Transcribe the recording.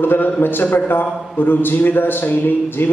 കൂടുതൽ മെച്ചപ്പെട്ട ഒരു ജീവിത ശൈലി.